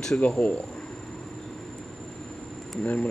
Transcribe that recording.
To the hole. And then